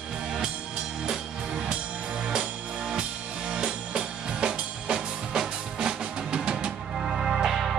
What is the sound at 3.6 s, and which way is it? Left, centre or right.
Music, centre.